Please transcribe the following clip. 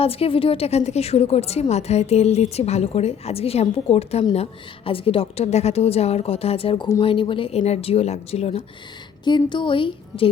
আজকের ভিডিওটা এখান থেকে শুরু করছি। মাথায় তেল দিচ্ছি ভালো করে। আজকে শ্যাম্পু করতাম না, আজকে ডক্টর দেখাতেও যাওয়ার কথা আছে, আর ঘুম হয়নি বলে এনার্জিও লাগছিল না। কিন্তু ওই যে।